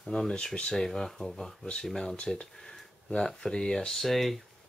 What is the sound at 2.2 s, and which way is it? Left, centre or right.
Speech, left.